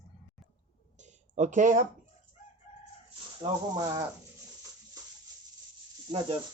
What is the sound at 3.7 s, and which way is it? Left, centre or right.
Speech, centre.